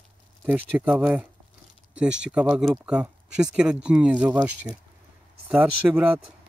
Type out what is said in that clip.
Też ciekawe, też ciekawa grupka. Wszystkie rodzinnie, zauważcie. Starszy brat.